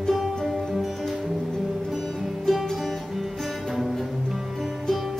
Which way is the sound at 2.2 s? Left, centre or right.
Centre.